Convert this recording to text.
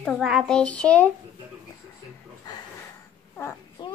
Това беше.